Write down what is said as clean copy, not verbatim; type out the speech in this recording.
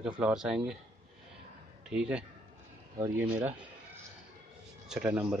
के फ्लावर्स आएंगे, ठीक है। और ये मेरा छठा नंबर।